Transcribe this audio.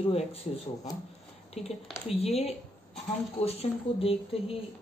Axis होगा, ठीक है। तो ये हम क्वेश्चन को देखते ही।